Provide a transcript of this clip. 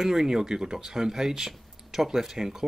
When we're in your Google Docs homepage, top left-hand corner,